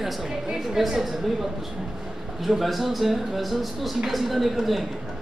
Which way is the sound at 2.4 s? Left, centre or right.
Centre.